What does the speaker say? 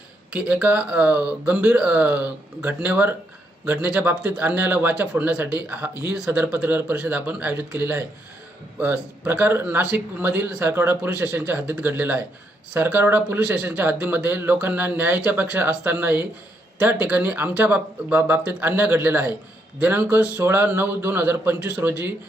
की एका गंभीर घटनेच्या बाबतीत अन्यायाला वाचा फोडण्यासाठी ही सदर पत्रकार परिषद आपण आयोजित केलेली आहे. प्रकार नाशिकमधील सरकारवाडा पोलीस स्टेशनच्या हद्दीत घडलेला आहे. सरकारवाडा पोलीस स्टेशनच्या हद्दीमध्ये लोकांना न्यायाच्या अपेक्षा असतानाही त्या ठिकाणी आमच्या बाबतीत अन्याय घडलेला आहे. दिनांक 16/9/2025 रोजी.